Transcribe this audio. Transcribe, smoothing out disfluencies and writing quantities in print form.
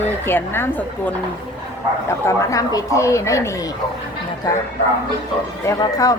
เขียนนามสกุล แล้วก็มาทำพิธีในนี่นะคะ แล้วก็เข้า